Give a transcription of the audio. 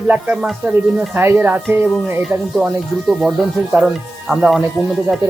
Black carp মাছটা বিভিন্ন সাইজের আছে এবং এটা কিন্তু অনেক দ্রুত বর্ধনশীল, কারণ আমরা অনেক উন্নত জাতের।